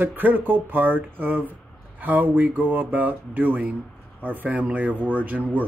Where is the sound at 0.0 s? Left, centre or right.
Right.